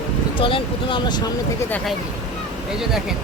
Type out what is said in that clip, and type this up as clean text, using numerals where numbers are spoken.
তো চলেন প্রথমে আমরা সামনে থেকে দেখাই দিই। এই যে দেখেন।